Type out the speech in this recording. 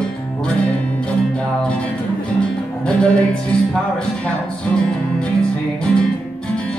Bringing them down. And at the latest parish council meeting,